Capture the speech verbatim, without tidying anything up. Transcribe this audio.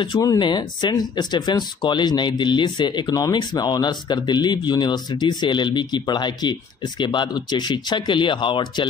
चंद्रचूड़ ने Saint Stephen's college नई दिल्ली से इकोनॉमिक्स में ऑनर्स कर दिल्ली यूनिवर्सिटी से एलएलबी की पढ़ाई की। इसके बाद उच्च शिक्षा के लिए हार्वर्ड चले।